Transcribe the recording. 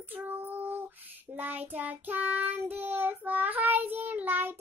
True. Light a candle for hygiene, light.